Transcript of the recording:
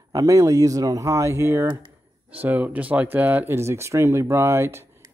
I mainly use it on high here. So just like that, it is extremely bright.